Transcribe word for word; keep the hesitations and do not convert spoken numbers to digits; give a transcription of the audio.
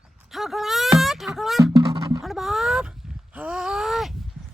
ઠગડા ઠગડા, અરે બાપ, હાય.